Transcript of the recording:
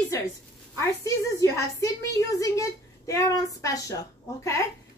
Caesars. Our Caesars, you have seen me using it. They are on special, okay?